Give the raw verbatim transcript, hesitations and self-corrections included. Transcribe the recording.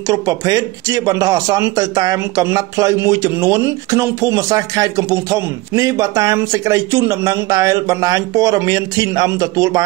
គ្រប់ប្រភេទជាបណ្ដោះអាសន្នទៅតាមកំណាត់ផ្លូវមួយចំនួនក្នុងភូមិសាស្ត្រខេត្តកំពង់ធំនេះបើតាមសេចក្តីជូនដំណឹងដែលបណ្ដាញព័ត៌មាន ធីនអឹម ទទួលបាន។